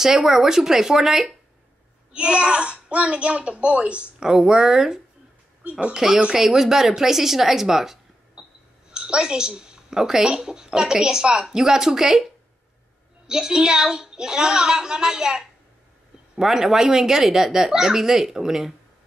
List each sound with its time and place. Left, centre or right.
0.0 s a woman's voice: centre
2.1 s a woman's voice: right
5.6 s speech: right
5.9 s a woman's voice: centre
13.3 s a woman's voice: centre